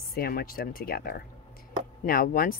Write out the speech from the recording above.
Sandwich them together. Now, once